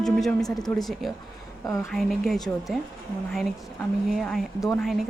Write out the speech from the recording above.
जुमीच्या मम्मीसाठी थोडीशी हायनेक घ्यायचे होते, म्हणून हायनेक आम्ही हे आहे दोन हायनेक.